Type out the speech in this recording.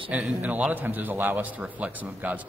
And a lot of times those allow us to reflect some of God's